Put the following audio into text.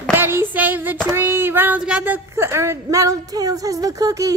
Betty saved the tree. Ronald's got the, Metaltails has the cookie.